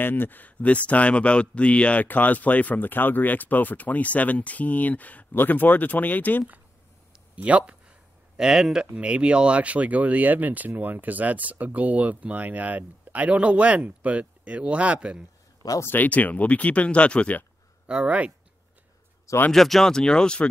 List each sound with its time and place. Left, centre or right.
0.0 s speech: left
7.3 s speech: right
8.4 s speech: centre
8.9 s speech: centre
15.9 s speech: left
17.8 s speech: centre
19.5 s speech: centre